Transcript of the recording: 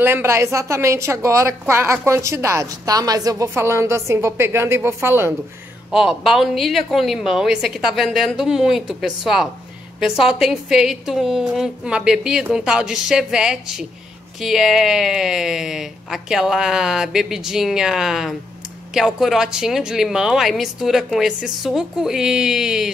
Lembrar exatamente agora a quantidade, tá? Mas eu vou falando assim, vou pegando e vou falando. Ó, baunilha com limão, esse aqui tá vendendo muito, pessoal. O pessoal tem feito uma bebida, um tal de chevette, que é aquela bebidinha que é o corotinho de limão, aí mistura com esse suco e